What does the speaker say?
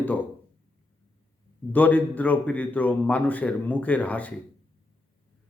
দরিদ্র পীড়িত মানুষের মুখের হাসি।